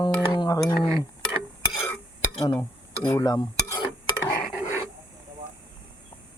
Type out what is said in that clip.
Ang aking ano, ulam.